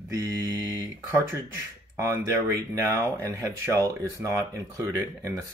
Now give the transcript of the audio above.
The cartridge on there right now and headshell is not included in the